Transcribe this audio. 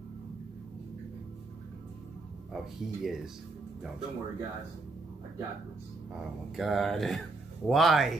Oh, he is. No. Don't worry, guys. I got this. Oh my god. Why?